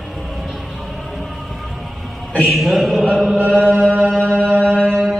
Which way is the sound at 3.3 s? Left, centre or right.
Right.